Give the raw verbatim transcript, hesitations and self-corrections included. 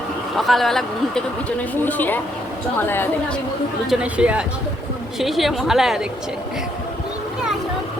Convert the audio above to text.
সকালবেলা ঘুম থেকে বিছানায় শুয়ে শুয়ে মহালয়া দেখছে, বিছানায় শুয়ে আছে, শুয়ে শুয়ে মহালয়া দেখছে।